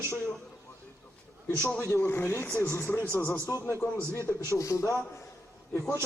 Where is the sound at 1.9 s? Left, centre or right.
Left.